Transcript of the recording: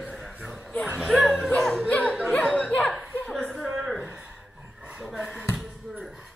Yeah. Twister! Go back to the Twister.